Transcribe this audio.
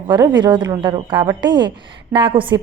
ఎవ్వరూ విరోధులు ఉండరు. కాబట్టి నాకు.